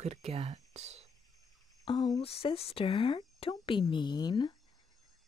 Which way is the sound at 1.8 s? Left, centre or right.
Left.